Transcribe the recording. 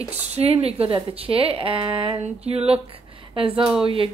Extremely good at the chair, and you look as though you're